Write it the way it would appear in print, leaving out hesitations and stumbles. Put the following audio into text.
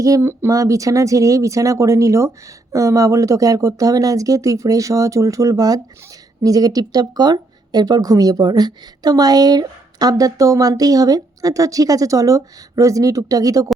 মা বিছানা ঝেড়ে বিছানা করে নিল। মা বললো তোকে আর করতে হবে না আজকে, তুই ফ্রেশ হ, চুল টুল বাঁধ, নিজেকে টিপটাপ কর, এরপর ঘুমিয়ে পড়। তো মায়ের আবদার তো মানতেই হবে। তো ঠিক আছে চলো, রোজ দিনই টুকটাকই তো।